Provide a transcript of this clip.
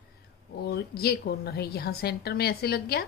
और ये कॉर्नर है, यहाँ सेंटर में ऐसे लग गया।